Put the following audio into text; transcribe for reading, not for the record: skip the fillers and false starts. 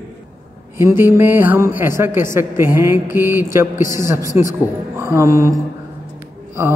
Hindi में हम ऐसा कह सकते हैं कि जब किसी सब्सटेंस को हम